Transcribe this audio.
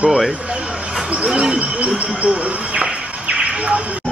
Boy.